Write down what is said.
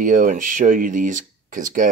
And show you these, because guys,